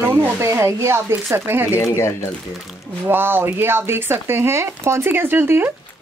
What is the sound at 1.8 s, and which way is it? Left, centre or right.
Speech, left.